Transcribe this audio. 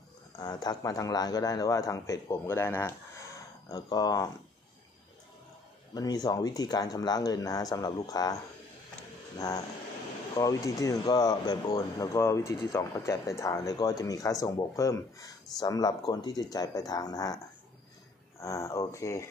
ทักมาทางไลน์ก็ได้หรือว่าทางเพจผมก็ได้นะฮะ แล้วก็ มันมี 2 วิธีการชำระเงินนะฮะสำหรับลูกค้า นะฮะ ก็วิธีที่ 1 ก็แบบโอน แล้วก็วิธีที่ 2 ก็จ่ายปลายทาง แล้วก็จะมีค่าส่งบวกเพิ่มสำหรับคนที่จะจ่ายปลายทางนะฮะ โอเค